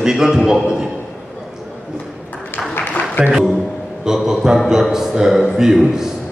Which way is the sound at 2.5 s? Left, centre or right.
Left.